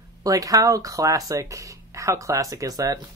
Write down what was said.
Like, how classic is that?